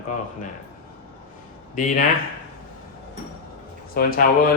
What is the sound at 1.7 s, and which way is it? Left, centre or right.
Speech, left.